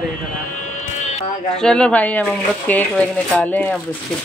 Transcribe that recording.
चलो भाई अब हम लोग केक वेक निकालें, अब इसके।